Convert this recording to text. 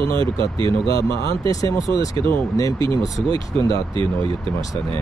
えるかっていうのが、まあ、安定性もそうですけど、燃費にもすごい効くんだっていうのを言ってましたね。